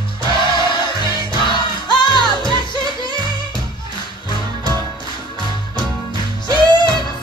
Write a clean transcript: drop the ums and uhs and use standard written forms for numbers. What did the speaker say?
Oh, yes, she did. Jesus.